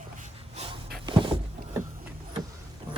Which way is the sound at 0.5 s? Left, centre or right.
Centre.